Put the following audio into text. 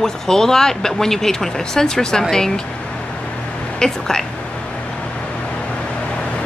Worth a whole lot, but when you pay 25 cents for something, it's okay.